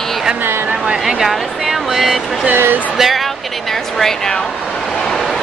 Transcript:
And then I went and got a sandwich, which is, they're out getting theirs right now.